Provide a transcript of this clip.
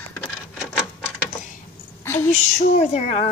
Are you sure they're